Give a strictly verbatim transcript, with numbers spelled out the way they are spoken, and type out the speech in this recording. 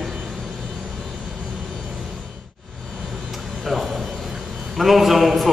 Alors, maintenant nous allons